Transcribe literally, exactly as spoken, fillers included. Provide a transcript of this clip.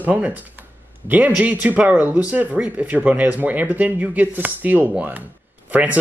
Opponent. Gamgee, two power elusive, Reap. If your opponent has more amber than you get to steal one. Francis.